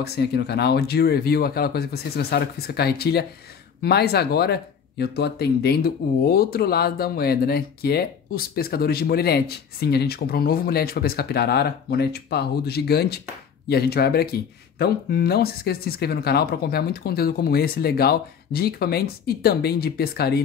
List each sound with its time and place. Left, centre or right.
0.0 s speech: left